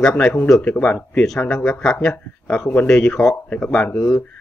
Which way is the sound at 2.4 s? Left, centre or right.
Left.